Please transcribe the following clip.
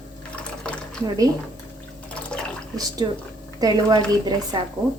ನೋಡಿ, ಇಷ್ಟು ತೆಳುವಾಗಿದ್ದರೆ ಸಾಕು.